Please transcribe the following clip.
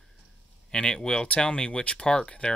And it will tell me which park they're